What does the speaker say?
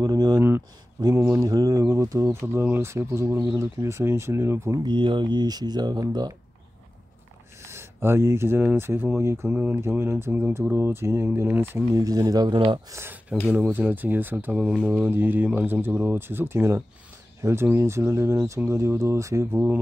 그러면 우리 몸은 혈액으로부터 포도당을 세포 속으로 밀어넣기 위해서 인슐린을 분비하기 시작한다. 이 기전은 세포막이 건강한 경우에는 정상적으로 진행되는 생리기전이다. 그러나 평소 너무 지나치게 설탕을 먹는 일이 만성적으로 지속되면 혈중 인슐린 레벨은 증가되어도 세포